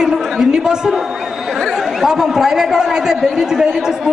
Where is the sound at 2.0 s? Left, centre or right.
Centre.